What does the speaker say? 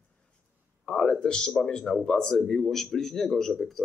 Ale też trzeba mieć na uwadze miłość bliźniego, żeby ktoś